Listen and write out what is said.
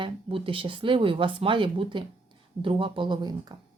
Бути щасливою, у вас має бути друга половинка.